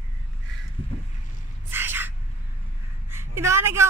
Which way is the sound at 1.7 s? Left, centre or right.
Centre.